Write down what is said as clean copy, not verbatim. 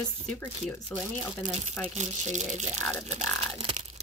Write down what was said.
It's super cute. So let me open this so I can just show you guys it out of the bag.